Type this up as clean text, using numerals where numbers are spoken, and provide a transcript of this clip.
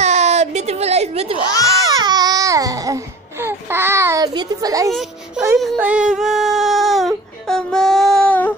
Beautiful eyes, beautiful. Ah! Ah, beautiful eyes. Ay, ay, amaw. Amaw.